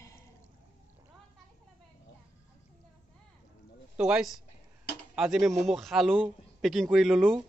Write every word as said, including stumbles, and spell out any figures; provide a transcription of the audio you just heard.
তো গাইছ, আজি আমি ম'ম' খালোঁ, পেকিং কৰি ল'লোঁ।